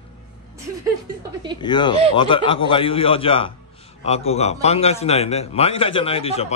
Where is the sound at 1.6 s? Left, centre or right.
Centre.